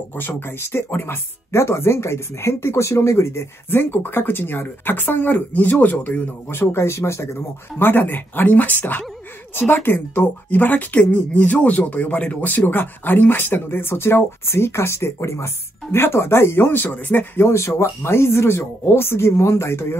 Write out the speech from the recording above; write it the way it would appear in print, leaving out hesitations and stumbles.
ご紹介しております。で、あとは前回ですね、へんてこ城巡りで全国各地にある、たくさんある二条城というのをご紹介しましたけども、まだね、ありました。千葉県と茨城県に二条城と呼ばれるお城がありましたので、そちらを追加しております。で、あとは第4章ですね。4章は舞鶴城大杉問題という